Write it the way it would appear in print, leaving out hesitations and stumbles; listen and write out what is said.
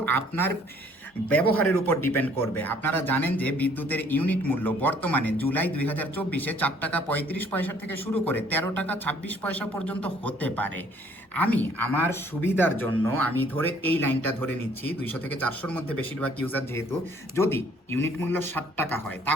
আপনার ব্যবহারের উপর ডিপেন্ড করবে। আপনারা জানেন যে বিদ্যুতের ইউনিট মূল্য বর্তমানে জুলাই 2024-এ 4 টাকা 35 পয়সা থেকে শুরু করে 13 টাকা 26 পয়সা পর্যন্ত হতে পারে। আমি আমার সুবিধার জন্য আমি ধরে এই লাইনটা ধরে নিচ্ছি 200 থেকে 400-র মধ্যে বেশিরভাগ ইউজার যেহেতু, যদি ইউনিট মূল্য 7 টাকা হয়।